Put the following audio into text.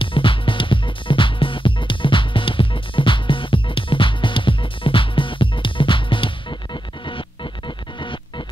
(no speech)